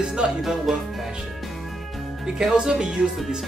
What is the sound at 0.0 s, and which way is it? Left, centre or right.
Speech, right.